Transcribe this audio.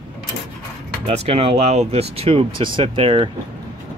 That's going to allow this tube to sit there.